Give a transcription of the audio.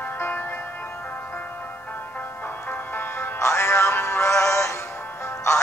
I am ready.